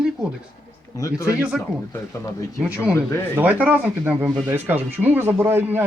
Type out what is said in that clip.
Кодекс. І це є Ну, не к нам, закон. Это надо идти в Ну чому не? МВД. Давайте разом підемо в МВД і скажемо, чому ви забороняєте.